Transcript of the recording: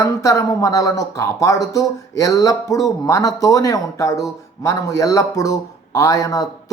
నిరంతరము మనలను కాపాడుతూ ఎల్లప్పుడూ మనతోనే ఉంటాడు. మనము ఎల్లప్పుడూ ఆయనతో.